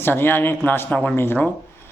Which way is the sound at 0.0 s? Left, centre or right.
Left.